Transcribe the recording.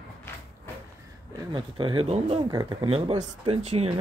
É, mas tu tá redondão, cara. Tá comendo bastantinho, né?